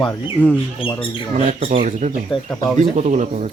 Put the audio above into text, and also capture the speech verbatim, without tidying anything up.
আর কি, বোমার। মানে একটা পাওয়া গেছে, তাই তো? একটা একটা পাওয়া গেছে। ডিম কতগুলো পাওয়া গেছে?